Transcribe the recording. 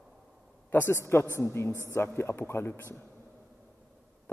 Das ist Götzendienst, sagt die Apokalypse.